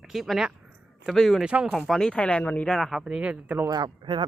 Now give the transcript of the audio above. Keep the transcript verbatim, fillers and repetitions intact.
คลิปอันเนี้ย จะไปอยู่ในช่องของ Pony Thailand วันนี้ด้วยนะครับวันนี้จะลงแบบ